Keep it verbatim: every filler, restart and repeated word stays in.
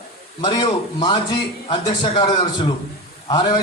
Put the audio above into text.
మరియు మాజీ అధ్యక్ష కార్యదర్శులు ఆర్యవైశ్య.